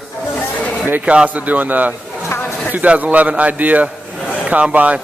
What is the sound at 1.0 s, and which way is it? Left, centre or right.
A man's voice, centre.